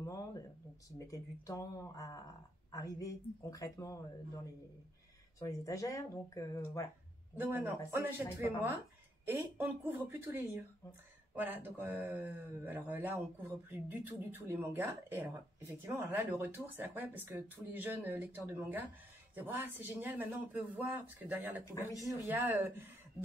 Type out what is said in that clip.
Commande, donc qui mettait du temps à arriver concrètement sur les étagères. Donc voilà. Donc maintenant, on achète tous les mois et on ne couvre plus tous les livres. Voilà, donc alors là, on ne couvre plus du tout, du tout les mangas. Et alors, effectivement, alors là, le retour, c'est incroyable parce que tous les jeunes lecteurs de mangas disent, waouh, c'est génial, maintenant on peut voir, parce que derrière la couverture, il y a